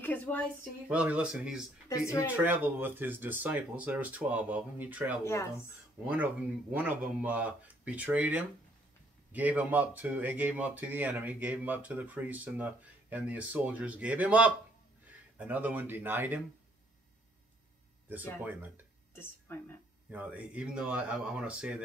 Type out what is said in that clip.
Because why, Steve? Well, listen, he traveled with his disciples. There was 12 of them. He traveled with them. One of them betrayed him, gave him up to the enemy, gave him up to the priests and the soldiers, gave him up. Another one denied him. Disappointment. Yeah. Disappointment. You know, even though I want to say that.